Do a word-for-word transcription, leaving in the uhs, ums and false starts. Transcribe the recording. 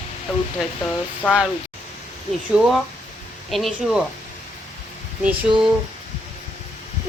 ઉઠે તો સારું. નિશુ, એ નિશુ, નિશુ.